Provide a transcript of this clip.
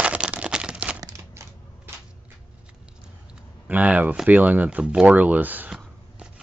I have a feeling that the borderless